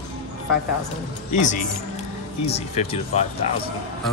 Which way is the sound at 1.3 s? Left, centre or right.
Left.